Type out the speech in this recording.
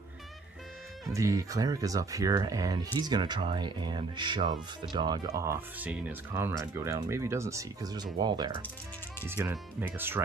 The cleric is up here, and he's going to try and shove the dog off, seeing his comrade go down. Maybe he doesn't see, because there's a wall there. He's going to make a strike.